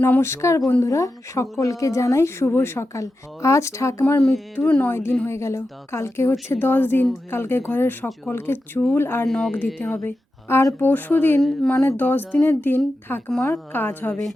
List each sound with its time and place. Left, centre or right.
0.2 s a woman's voice: left
4.3 s speech: left
5.2 s a woman's voice: left
9.2 s speech: centre
9.8 s speech: left
11.3 s speech: centre
11.7 s speech: left